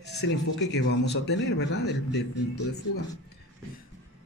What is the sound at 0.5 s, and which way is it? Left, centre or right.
A man's voice, left.